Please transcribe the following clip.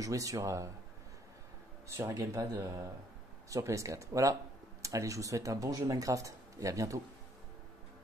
Jouer sur un gamepad sur PS4. Voilà. Allez, je vous souhaite un bon jeu Minecraft et à bientôt.